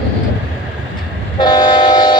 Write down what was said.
(no speech)